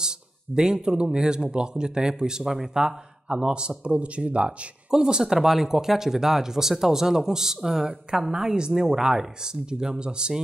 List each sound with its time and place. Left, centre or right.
0.6 s speech: centre
4.9 s speech: centre